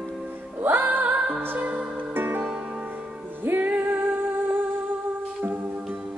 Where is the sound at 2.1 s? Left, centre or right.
Right.